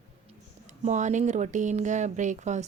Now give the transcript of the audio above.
Morning రొటీన్గా breakfast.